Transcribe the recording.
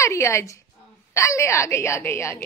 रही आज। अरे आ गई, आ गई, आ गई।